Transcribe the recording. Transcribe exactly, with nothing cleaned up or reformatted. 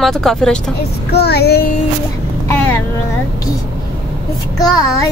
तो काफी रश था। स्कूल। स्कूल।